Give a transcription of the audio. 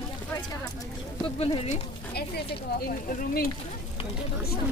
ক'ত গ'ল হেৰি? Rumi.